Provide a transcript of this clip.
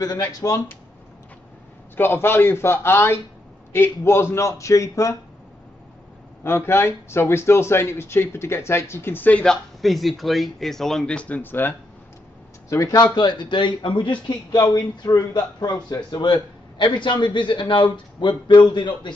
The next one. It's got a value for I. It was not cheaper. Okay, so we're still saying it was cheaper to get to H. You can see that physically it's a long distance there. So we calculate the D and we just keep going through that process. So every time we visit a node, we're building up this.